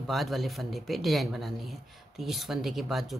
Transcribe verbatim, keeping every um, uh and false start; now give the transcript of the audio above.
बाद वाले फंदे पे डिजाइन बनानी है। तो इस फंदे के बाद जो।